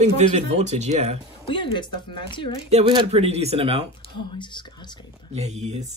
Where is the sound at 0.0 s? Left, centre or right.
Right.